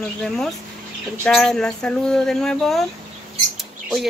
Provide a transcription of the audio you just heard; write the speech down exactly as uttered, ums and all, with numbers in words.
Nos vemos. Ahorita la saludo de nuevo. Hoy